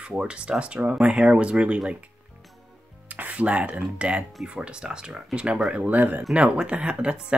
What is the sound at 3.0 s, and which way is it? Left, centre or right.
Speech, right.